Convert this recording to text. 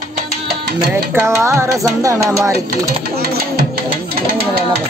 மேற்கவார சந்தன மாரிக்கு.